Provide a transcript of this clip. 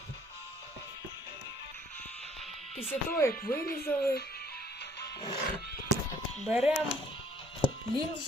Після того, як вирізали, беремо лінзу.